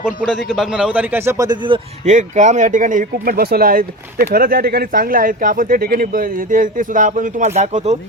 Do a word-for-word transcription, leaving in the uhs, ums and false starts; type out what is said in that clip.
आपण पुढे देखील बघणार आहोत आणि कशा पद्धतीचं हे काम या ठिकाणी इक्विपमेंट बसवलं आहे, ते खरंच या ठिकाणी चांगले आहेत का, आपण त्या ठिकाणी ब- ते ते सुद्धा आपण मी तुम्हाला दाखवतो.